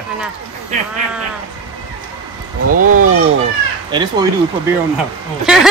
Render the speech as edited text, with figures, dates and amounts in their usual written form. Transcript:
Oh, and this is what we do. We put beer on.